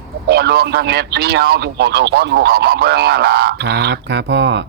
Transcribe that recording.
ก็รวมทั้ง FC เฮาทุกคนทุกคนผู้เขามาเบิ่งนั่นล่ะ ครับครับพ่อ